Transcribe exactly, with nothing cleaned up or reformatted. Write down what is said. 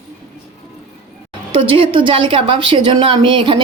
তো যেহেতু জালি কাবাব, সেজন্য আমি এখানে।